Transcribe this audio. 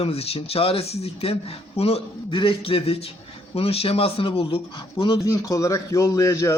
İçin çaresizlikten bunu direktledik. Bunun şemasını bulduk. Bunu link olarak yollayacağız.